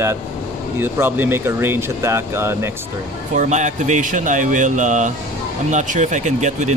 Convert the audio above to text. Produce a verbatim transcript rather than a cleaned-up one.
That he'll probably make a range attack uh, next turn. For my activation, I will... Uh, I'm not sure if I can get within